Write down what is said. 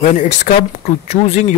When it's come to choosing